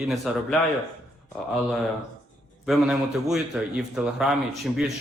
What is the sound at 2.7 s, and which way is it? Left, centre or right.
Speech, centre.